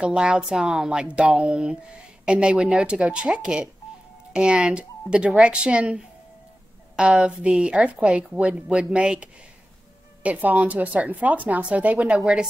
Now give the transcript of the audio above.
A loud sound like dong, and they would know to go check it. And the direction of the earthquake would make it fall into a certain frog's mouth, so they would know where to